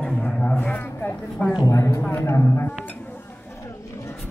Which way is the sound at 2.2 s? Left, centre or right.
Left.